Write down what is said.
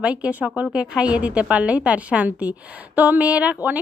সবাইকে সকলকে খাইয়ে দিতে পারলেই তার শান্তি। তো মেয়েরা অনেক।